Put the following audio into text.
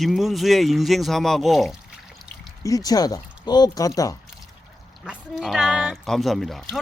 김문수의 인생 삶하고 일치하다. 똑같다. 맞습니다. 아, 감사합니다.